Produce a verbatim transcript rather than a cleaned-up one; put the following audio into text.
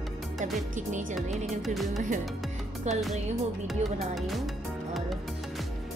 तबीयत ठीक नहीं चल रही है, लेकिन फिर भी मैं कर रही हूँ, वीडियो बना रही हूँ। और।